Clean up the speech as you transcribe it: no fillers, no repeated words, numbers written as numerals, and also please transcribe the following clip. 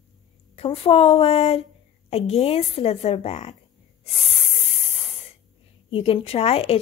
Come forward, again slither back. S. You can try it.